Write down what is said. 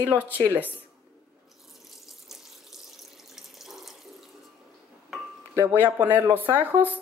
Y los chiles. Le voy a poner los ajos.